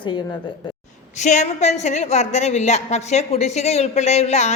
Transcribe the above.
ചെയ്യുന്നത്. ക്ഷേമ പെൻഷനിൽ വർധനവില്ല. പക്ഷേ കുടിശ്ശികയുൾപ്പെടെയുള്ള.